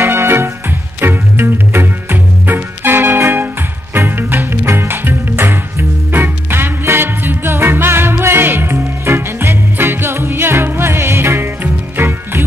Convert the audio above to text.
I'm glad to go my way and let you go your way. You.